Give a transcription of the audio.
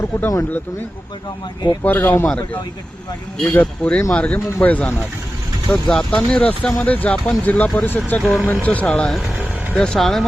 कुठं म्हटलं तुम्ही? कोपरगाव मार्गे. इगतपुरी मार्गे मुंबई जाणार. तर जाताना रस्त्यामध्ये ज्या पण जिल्हा परिषदच्या गव्हर्नमेंटच्या शाळा आहे, त्या शाळेमध्ये.